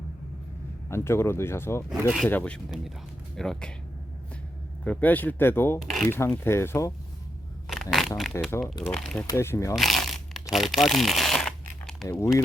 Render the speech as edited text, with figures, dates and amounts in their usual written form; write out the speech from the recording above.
안쪽으로 넣으셔서 이렇게 잡으시면 됩니다. 이렇게. 그리고 빼실 때도 이 상태에서 이렇게 빼시면 잘 빠집니다. 네, 우위로.